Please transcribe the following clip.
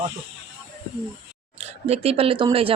দেখতেই পারলে তোমরা এই যে।